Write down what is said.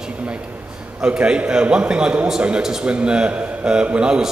You can make. Okay, one thing I'd also noticed when I was